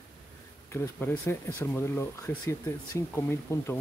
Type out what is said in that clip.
¿Qué les parece? Es el modelo G7 5000.1.